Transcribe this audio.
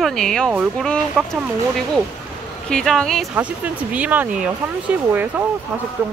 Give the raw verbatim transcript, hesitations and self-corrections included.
편이에요. 얼굴은 꽉 찬 몽골이고 기장이 사십 센티미터 미만이에요. 삼십오에서 사십 정도.